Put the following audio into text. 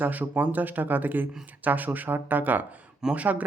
450 টাকা থেকে 460 টাকা। মশাগ্রাম।